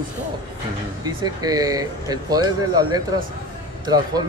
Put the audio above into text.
Gustó. Dice que el poder de las letras transforma.